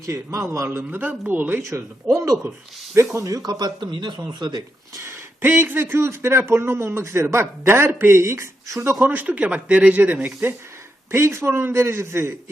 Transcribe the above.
Mal varlığımda da bu olayı çözdüm. 19 ve konuyu kapattım yine sonsuza dek. Px ve Qx birer polinom olmak üzere. Bak der Px şurada konuştuk ya, bak derece demekti. Px polinomunun derecesi.